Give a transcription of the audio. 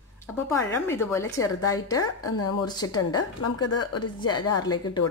അപ്പോൾ പഴം ഇതുപോലെ ചെറുതായിട്ട് മുറിച്ചിട്ടുണ്ട്. നമുക്കിത് ഒരു ജാറിലേക്ക് ഇട്ട് കൊടുക്കാം.